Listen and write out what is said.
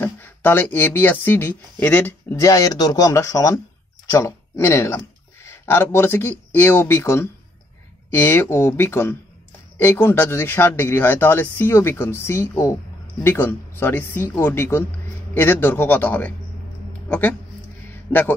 তাহলে A B R CD এদের জ্যা এর দৈর্ঘ্য আমরা সমান, চলো মেনে নিলাম। আর বলেছে কি এ ও বি কোণ, এ ও বি কোণ, এই কোণটা যদি 60 ডিগ্রি হয় তাহলে সি ও বি কোণ, সি ও ডি কোণ, sorry C ও ডি কোণ, এদের দৈর্ঘ্য কত হবে? ওকে, দেখো।